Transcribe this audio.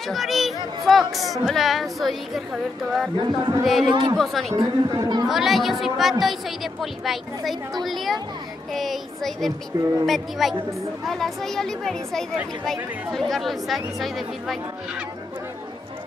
Gregory Fox. Hola, soy Iker Javier Tobar del equipo Sonic. Hola, yo soy Pato y soy de Polybike. Soy Tulio y soy de Petty Bikes. Hola, soy Oliver y soy de Phil Bike. Soy Carlos Isaac y soy de Phil Bike.